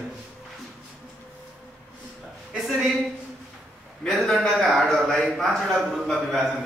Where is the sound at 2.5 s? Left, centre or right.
Centre.